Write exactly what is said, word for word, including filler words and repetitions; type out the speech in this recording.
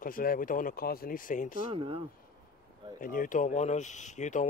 Because uh, we don't want to cause any scenes. Oh, no. And you don't want us, you don't.